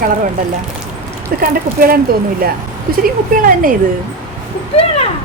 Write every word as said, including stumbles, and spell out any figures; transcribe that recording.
കളറും ഉണ്ടല്ലോ. ഇത് കണ്ട കുപ്പികളാന്ന് തോന്നൂല. ഇത് ശരിക്കും കുപ്പികള തന്നെ ഇത്. കുപ്പികളാ.